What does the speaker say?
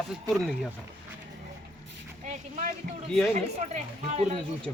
असंच पूर्ण घे आता. ही आहे ना, ही पूर्ण उचल.